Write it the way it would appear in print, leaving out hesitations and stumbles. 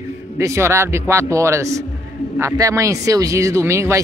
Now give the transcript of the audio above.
Desse horário de 4 horas até amanhecer o dia de domingo vai